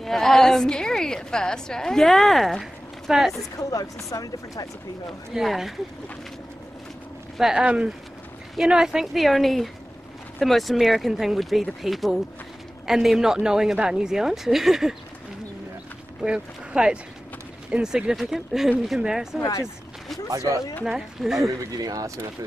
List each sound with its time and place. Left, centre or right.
0.0 s a woman's voice: centre
3.5 s speech: left
5.3 s speech: centre
7.3 s speech: centre
7.6 s speech: centre
16.2 s speech: centre
20.2 s speech: right
20.8 s speech: centre
21.7 s speech: right